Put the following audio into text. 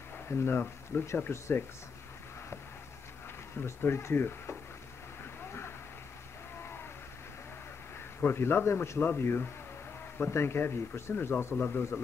In Luke chapter 6, verse 32. For if ye love them which love you, what thank have ye? For sinners also love those that